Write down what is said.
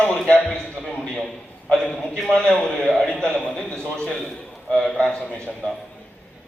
ஒரு கேபிட்டலிசத்துல போய் முடியும். அதுக்கு முக்கியமான ஒரு அடித்தளம் வந்து இந்த சோஷியல் டிரான்ஸ்ஃபர்மேஷன் தான்.